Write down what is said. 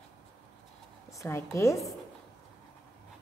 It's like this.